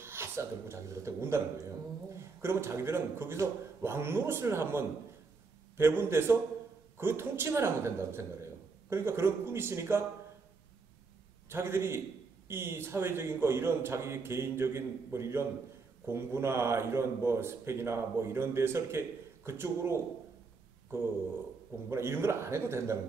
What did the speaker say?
싸들고 자기들한테 온다는 거예요. 그러면 자기들은 거기서 왕노릇을 하면 배분돼서 그 통치만 하면 된다고 생각해요. 그러니까 그런 꿈이 있으니까 자기들이 이 사회적인 거 이런 자기 개인적인 뭐 이런 공부나 이런 뭐 스펙이나 뭐 이런 데서 이렇게 그쪽으로 그 공부나 이런 걸 안 해도 된다는.